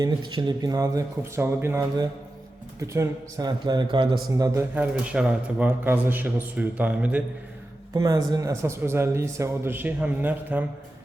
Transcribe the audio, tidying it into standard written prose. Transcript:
Yeni tikili binadır, kupçalı binadır. Bütün sənədləri qaydasındadır. Hər bir şəraiti var. Qazı, işığı, suyu daimidir. Bu mənzilin əsas özəlliyi isə odur ki, həm nəqd, həm